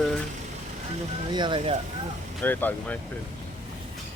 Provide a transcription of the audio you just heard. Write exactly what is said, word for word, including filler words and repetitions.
นี่อะไรเนี่ย เฮ้ยต่อยกูไหม